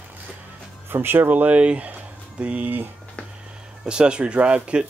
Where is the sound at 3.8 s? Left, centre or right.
Centre.